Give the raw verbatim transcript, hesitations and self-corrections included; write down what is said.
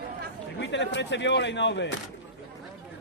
Seguite le frecce viola, i nove.